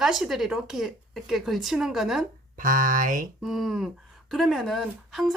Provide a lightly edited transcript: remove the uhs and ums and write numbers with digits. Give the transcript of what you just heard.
아가씨들이 이렇게 걸치는 거는 พาย 그러면은 항상.